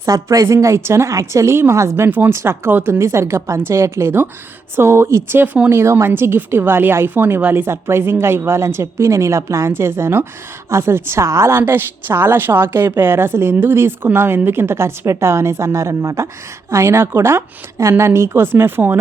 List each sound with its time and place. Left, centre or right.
0.0 s a woman's voice: right
2.0 s speech: right
2.3 s a woman's voice: right
3.0 s a woman's voice: right